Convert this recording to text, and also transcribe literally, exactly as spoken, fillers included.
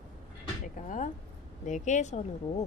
제가 네 개의 선으로.